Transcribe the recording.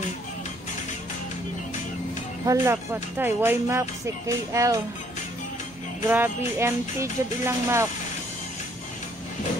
Hala, patay. Why milk si KL? Grabe, empty jud ilang milk.